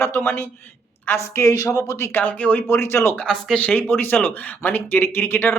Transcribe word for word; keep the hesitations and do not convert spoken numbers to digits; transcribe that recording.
তো মানে আজকে এই সভাপতি, কালকে ওই পরিচালক, আজকে সেই পরিচালক, মানে ক্রিকেটার।